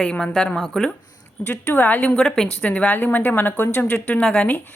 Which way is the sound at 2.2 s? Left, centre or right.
Centre.